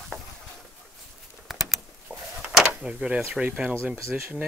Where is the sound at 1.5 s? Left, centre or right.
Centre.